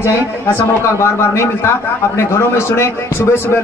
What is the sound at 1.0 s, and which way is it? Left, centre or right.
Speech, left.